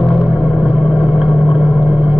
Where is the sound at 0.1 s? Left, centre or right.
Right.